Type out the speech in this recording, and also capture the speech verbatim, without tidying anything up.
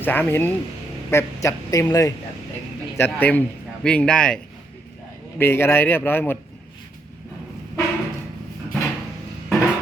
สามเห็นแบบจัดเต็มเลย จัดเต็ม จัดเต็มวิ่งได้ เบรกอะไรเรียบร้อยหมด